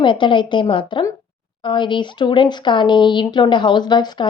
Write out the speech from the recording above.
Method అయితే మాత్రం ఇది స్టూడెంట్స్ కానీ, ఇంట్లో ఉండే హౌస్ వైఫ్స్ కానీ.